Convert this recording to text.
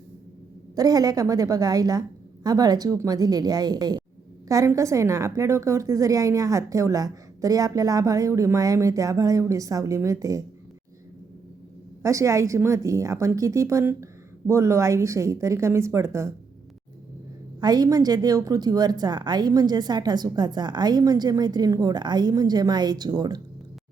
तर ह्या लेखामध्ये बघा, आईला आभाळाची उपमा दिलेली आहे. कारण कसं आहे ना, आपल्या डोक्यावरती जरी आईने हात ठेवला तरी आपल्याला आभाळ एवढी माया मिळते, आभाळ एवढी सावली मिळते. अशी आईची महती आपण किती पण बोललो आईविषयी तरी कमीच पडतं. आई म्हणजे देव पृथ्वीवरचा, आई म्हणजे साठा सुखाचा, आई म्हणजे मैत्रीण गोड, आई म्हणजे मायेची ओढ.